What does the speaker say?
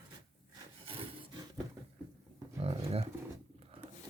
Böyle.